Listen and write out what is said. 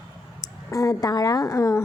তারা।